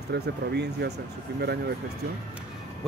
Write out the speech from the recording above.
13 provincias en su primer año de gestión?